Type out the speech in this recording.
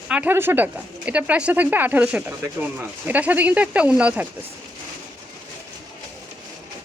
1800 টাকা। এটা প্রাইসটা থাকবে 1800 টাকা। সাথে একটা ওড়না আছে। এটার সাথে কিন্তু একটা উন্নাও থাকতেছে।